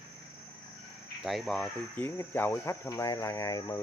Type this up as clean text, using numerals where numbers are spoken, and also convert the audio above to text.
Trại bò Tư Chiến kính chào quý khách, hôm nay là ngày 10.